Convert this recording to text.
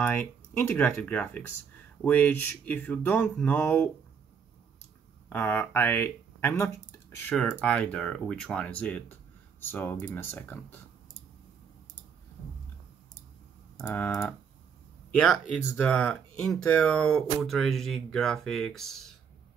My integrated graphics, which if you don't know, I'm not sure either which one is it, so give me a second. Yeah, it's the Intel Ultra HD graphics.